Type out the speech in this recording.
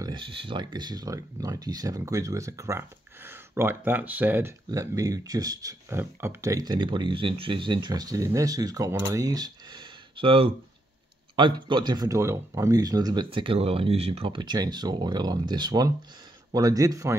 This is like 97 quid's worth of crap. Right, that said, let me just update anybody who's interested in this, who's got one of these. So I've got different oil. I'm using a little bit thicker oil. I'm using proper chainsaw oil on this one. What I did find